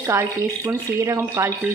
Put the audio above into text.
1/4 teaspoon, சீரகம் 1/4.